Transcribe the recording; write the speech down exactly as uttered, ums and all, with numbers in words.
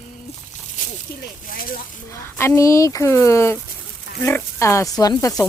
ปลูกขี้เหล็กไว้เลาะรั้ว อันนี้คือ เอ่อสวนผสม